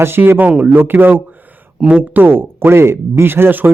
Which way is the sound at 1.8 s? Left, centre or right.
Centre.